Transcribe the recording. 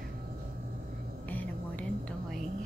And a wooden toy.